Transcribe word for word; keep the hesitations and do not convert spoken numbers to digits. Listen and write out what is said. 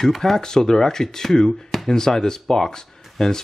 Two pack, so there are actually two inside this box, and it's